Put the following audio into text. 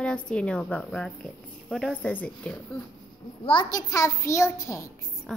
What else do you know about rockets? What else does it do? Rockets have fuel tanks.